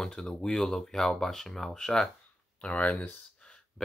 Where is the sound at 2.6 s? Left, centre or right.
Left.